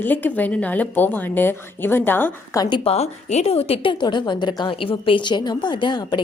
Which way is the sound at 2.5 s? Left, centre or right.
Left.